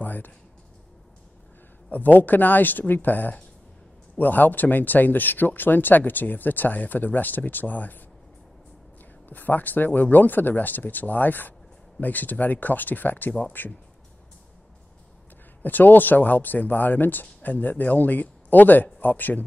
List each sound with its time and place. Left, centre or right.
0.0 s a sound: left
1.9 s speech: left
9.3 s speech: left
15.6 s speech: left